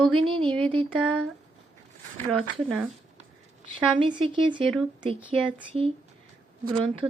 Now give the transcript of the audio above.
ভগিনী নিবেদিতা রচনা স্বামীজিকে যেরূপ দেখিয়াছি গ্রন্থ।